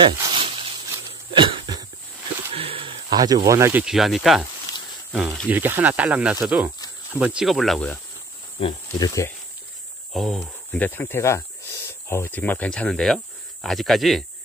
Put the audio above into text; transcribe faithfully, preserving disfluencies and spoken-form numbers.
아주 워낙에 귀하니까 어, 이렇게 하나 딸랑 나서도 한번 찍어 보려고요. 어, 이렇게. 어우, 근데 상태가 어우, 정말 괜찮은데요. 아직까지.